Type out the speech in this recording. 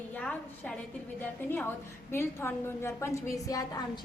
या शाळेतील विद्यार्थिनी आहोत. बिल्डथॉन 2025 यात आमची.